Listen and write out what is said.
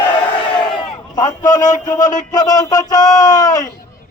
ছাত্রলীগ যুবলীগকে বলতে চাই।